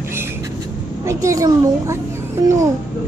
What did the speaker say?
Nagsusumbong ka? Ano?